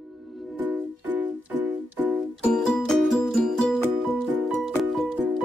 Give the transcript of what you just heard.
(no speech)